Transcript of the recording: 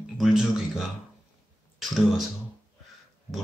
물주기가 두려워서.